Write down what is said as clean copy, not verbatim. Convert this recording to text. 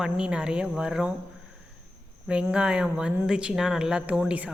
பன்னி நிறைய வரும். வெங்காயம் வந்துச்சுன்னா நல்லா தோண்டி.